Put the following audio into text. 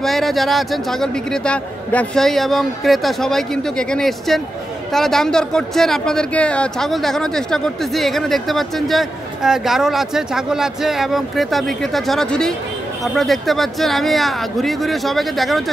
ভাইয়েরা যারা আছেন, ছাগল বিক্রেতা, ব্যবসায়ী এবং ক্রেতা সবাই কিন্তু এখানে এসছেন, তারা দাম দর করছেন। আপনাদেরকে ছাগল দেখানোর চেষ্টা করতেছি। এখানে দেখতে পাচ্ছেন যে গারল আছে, ছাগল আছে এবং ক্রেতা বিক্রেতা ছড়াছড়ি আপনারা দেখতে পাচ্ছেন। আমি ঘুরিয়ে ঘুরিয়ে সবাইকে দেখানোর চেষ্টা।